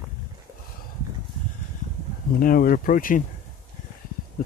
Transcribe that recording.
And now we're approaching the